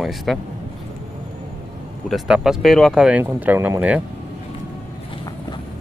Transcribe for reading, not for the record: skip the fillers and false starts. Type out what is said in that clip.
Esta. Puras tapas, pero acabé de encontrar una moneda.